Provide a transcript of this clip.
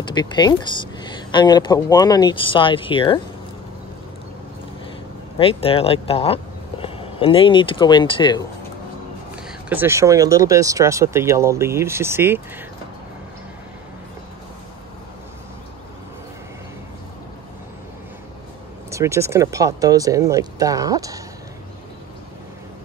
To be pinks. I'm going to put one on each side here, right there like that. And they need to go in too, because they're showing a little bit of stress with the yellow leaves, you see. So we're just going to pot those in like that.